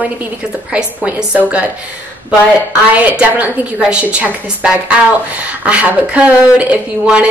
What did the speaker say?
To be because the price point is so good. But I definitely think you guys should check this bag out. I have a code if you want.